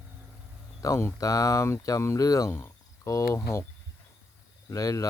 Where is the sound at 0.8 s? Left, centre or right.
Left.